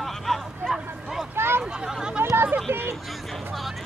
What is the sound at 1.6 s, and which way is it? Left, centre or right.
Speech, centre.